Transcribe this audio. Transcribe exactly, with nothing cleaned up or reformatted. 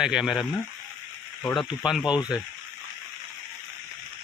नाही कॅमेऱ्यात ना, एवढा तुफान पाऊस आहे.